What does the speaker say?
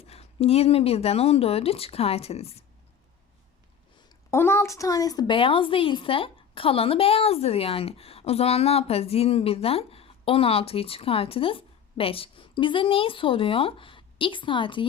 21'den 14'ü çıkartırız. 16 tanesi beyaz değilse kalanı beyazdır yani. O zaman ne yaparız? 21'den 16'yı çıkartırız. 5. Bize neyi soruyor? X artı